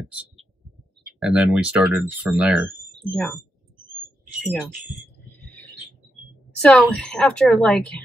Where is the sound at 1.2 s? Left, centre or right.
Centre.